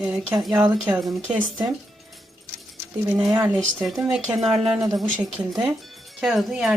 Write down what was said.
Yağlı kağıdımı kestim. Dibine yerleştirdim ve kenarlarına da bu şekilde kağıdı yerleştirdim.